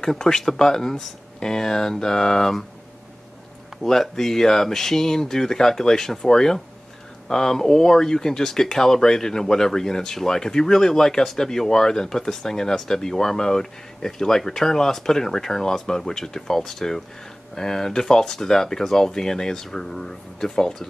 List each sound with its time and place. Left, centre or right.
0.0 s speech: centre
3.8 s speech: centre